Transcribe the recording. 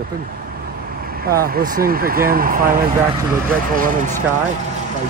Listening again, finally back to the Dreadful Lemon Sky by